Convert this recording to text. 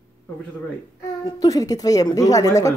Over to the right. Туфельки твои лежали на